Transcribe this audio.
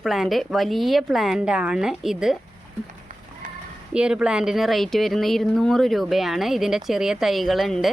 Plant വലിയ പ്ലാന്റാണ് ഇത്. ഈ ഒരു പ്ലാന്റിന് റേറ്റ് വരുന്നത് 200 രൂപയാണ്. ഇതിന്റെ ചെറിയ തൈകളുണ്ട്.